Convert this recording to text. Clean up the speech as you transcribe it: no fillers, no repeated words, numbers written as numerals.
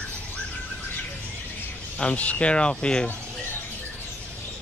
I'm scared of you.